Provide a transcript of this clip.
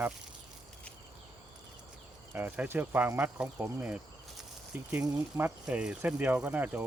ครับ ใช้เชือกฟางมัดของผมเนี่ย จริงๆ มัดเส้นเดียวก็น่าจะ